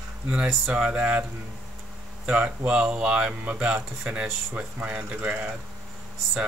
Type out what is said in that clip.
And then I saw that and thought, well, I'm about to finish with my undergrad, so.